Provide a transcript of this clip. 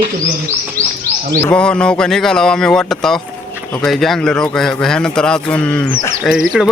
भाऊ नौका निघाला, आम्ही वाटत आहो. हो काही गँगलर हो काय. ह्यानंतर अजून इकडे.